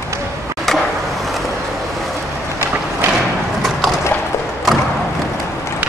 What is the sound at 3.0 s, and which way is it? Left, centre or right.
Thump, right.